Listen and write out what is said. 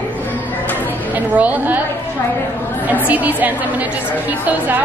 And roll up and see these ends. I'm gonna just keep those out.